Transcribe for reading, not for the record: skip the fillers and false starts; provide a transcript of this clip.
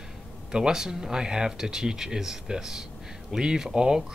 The lesson I have to teach is this. Leave all.